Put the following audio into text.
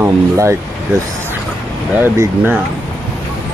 Like this very big man.